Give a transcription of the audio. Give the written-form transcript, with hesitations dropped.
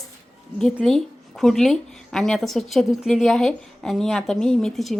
घेतली, खुडली आणि आता स्वच्छ धुतलेली आहे. आणि आता मी मेथीची.